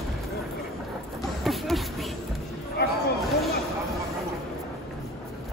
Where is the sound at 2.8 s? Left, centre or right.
Left.